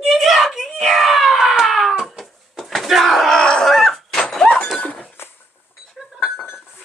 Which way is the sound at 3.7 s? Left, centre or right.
Centre.